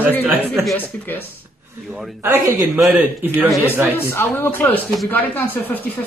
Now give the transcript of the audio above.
Good guess, good guess. You are I like how you get murdered if you don't get it right. We were close, dude. We got it down to a 50-50.